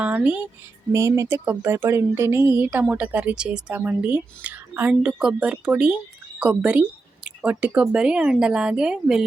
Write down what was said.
కానీ మేమైతే కొబ్బరి పొడి ఉంటేనే ఈ టమోటా కర్రీ చేస్తామండి. అండ్ కొబ్బరి పొడి, కొబ్బరి, ఒట్టి కొబ్బరి అండ్ అలాగే.